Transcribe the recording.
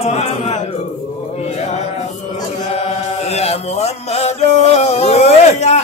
Ya Muhammadu.